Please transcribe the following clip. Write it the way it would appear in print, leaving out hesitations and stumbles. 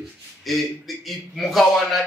Mukawana.